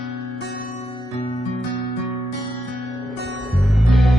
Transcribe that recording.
(no speech)